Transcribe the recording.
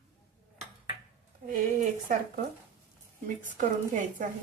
हे एकसारखं मिक्स करून घ्यायचं आहे.